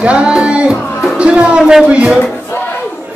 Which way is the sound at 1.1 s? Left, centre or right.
Centre.